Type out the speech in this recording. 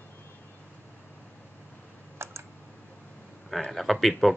แล้วก็ปิดโปร